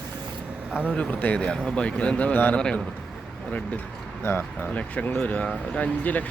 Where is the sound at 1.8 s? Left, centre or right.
Left.